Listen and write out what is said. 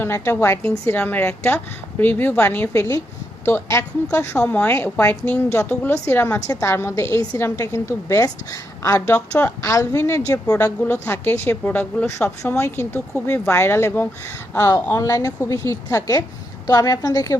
একটা হোয়াইটনিং সিরামের একটা রিভিউ বানিয়ে ফেলি। তো এখনকার সময় হোয়াইটনিং যতগুলো সিরাম আছে তার মধ্যে এই সিরামটা কিন্তু বেস্ট। আর ডক্টর আলভিনের যে প্রোডাক্টগুলো থাকে সেই প্রোডাক্টগুলো সবসময় কিন্তু খুবই ভাইরাল এবং অনলাইনে খুবই হিট থাকে। তো আমি আপনাদেরকে